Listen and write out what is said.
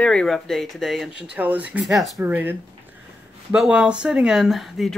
Very rough day today, and Chantelle is exasperated. But while sitting in the